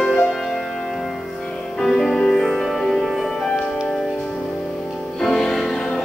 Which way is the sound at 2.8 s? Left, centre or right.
Centre.